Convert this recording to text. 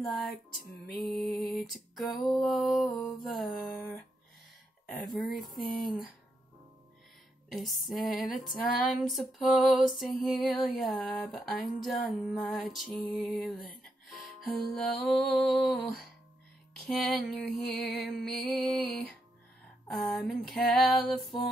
Like to me to go over everything. They say that time's supposed to heal ya, but I ain't done much healing. Hello, can you hear me? I'm in California.